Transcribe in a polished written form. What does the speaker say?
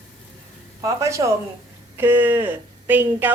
เพราะป้าชมคือติ่งเกา